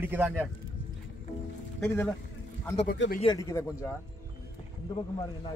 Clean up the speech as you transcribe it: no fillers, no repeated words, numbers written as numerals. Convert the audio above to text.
அடிக்குதாங்க, தெரியுதுல்ல? அந்த பக்கம் வெயில் அடிக்குதா கொஞ்சம், இந்த பக்கம் பாருங்க என்ன.